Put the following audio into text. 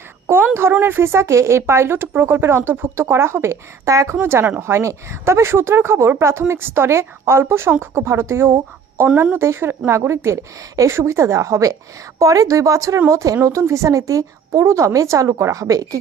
কোন ধরনের ভিসাকে এই পাইলট প্রকল্পের অন্তর্ভুক্ত করা হবে তা এখনও জানানো হয়নি। তবে সূত্রের খবর, প্রাথমিক স্তরে অল্প সংখ্যক ভারতীয় ও অন্যান্য দেশের নাগরিকদের এই সুবিধা দেওয়া হবে। পরে 2 বছরের মধ্যে নতুন ভিসা নীতি পুরোদমে চালু করা হবে। কি।